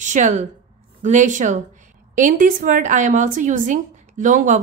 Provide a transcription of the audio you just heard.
Shell, glacial. In this word I am also using long vowel.